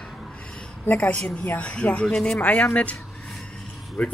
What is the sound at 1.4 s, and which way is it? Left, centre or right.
Speech, left.